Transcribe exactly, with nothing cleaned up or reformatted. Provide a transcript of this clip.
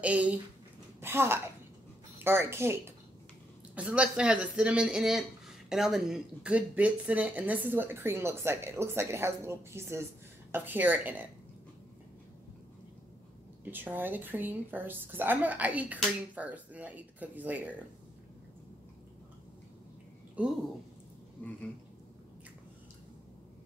A pie or a cake. So it looks like it has a cinnamon in it and all the good bits in it. And this is what the cream looks like. It looks like it has little pieces of carrot in it. You try the cream first, because I'm a, I eat cream first and then I eat the cookies later. Ooh. Mm-hmm.